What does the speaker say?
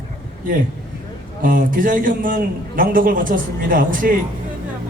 예, 기자회견문 낭독을 마쳤습니다. 혹시